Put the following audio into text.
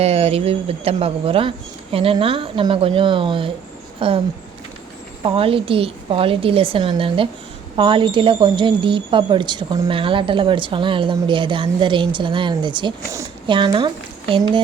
Review பற்றி தான் பார்க்க போகிறோம். என்னென்னா, நம்ம கொஞ்சம் பாலிட்டி லெசன் வந்து பாலிட்டியில் கொஞ்சம் டீப்பாக படிச்சிருக்கணும். மேலாட்டில் படித்தாலாம் எழுத முடியாது, அந்த ரேஞ்சில் தான் இருந்துச்சு. ஏன்னா எந்த.